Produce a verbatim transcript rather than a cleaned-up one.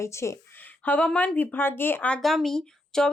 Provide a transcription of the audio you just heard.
છે. હવામાન વિભાગે આગામી.